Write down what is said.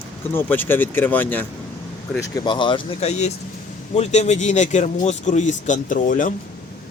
Кнопочка відкривання кришки багажника є. Мультимедійне кермо з круїз-контролем.